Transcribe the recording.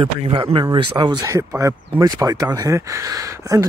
Bring back memories. I was hit by a motorbike down here and